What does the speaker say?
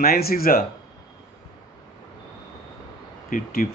9 6 are 54.